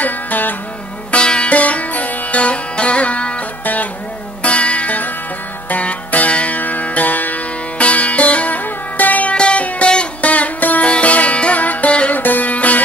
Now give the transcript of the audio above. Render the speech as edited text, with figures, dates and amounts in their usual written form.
(no speech)